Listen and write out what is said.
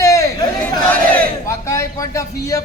బకాయి పడ్డ పిఎఫ్.